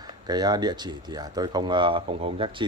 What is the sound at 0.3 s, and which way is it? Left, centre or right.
Speech, centre.